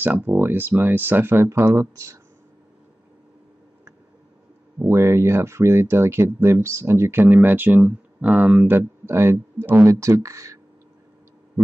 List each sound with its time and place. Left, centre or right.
0.0 s speech: right
4.8 s speech: right
9.8 s speech: right